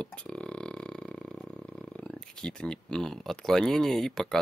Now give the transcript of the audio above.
Какие-то отклонения и показывает.